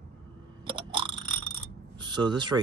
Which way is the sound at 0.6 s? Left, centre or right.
Centre.